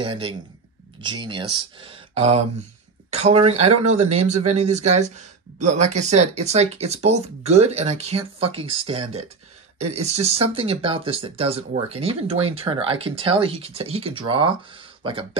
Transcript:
Outstanding genius. Coloring, I don't know the names of any of these guys. But like I said, it's like it's both good and I can't fucking stand it. It's just something about this that doesn't work. And even Dwayne Turner, I can tell he can draw like a